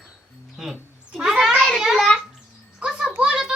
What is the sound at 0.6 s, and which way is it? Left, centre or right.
Cat, centre.